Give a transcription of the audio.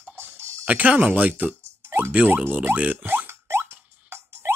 I kind of like the build a little bit.